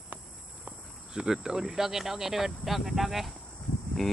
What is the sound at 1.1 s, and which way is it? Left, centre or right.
Speech, centre.